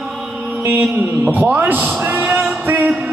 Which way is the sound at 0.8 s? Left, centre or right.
Right.